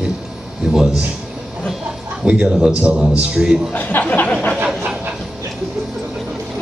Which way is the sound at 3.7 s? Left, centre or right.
Left.